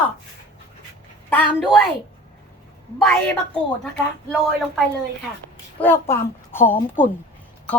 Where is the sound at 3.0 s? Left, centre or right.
Centre.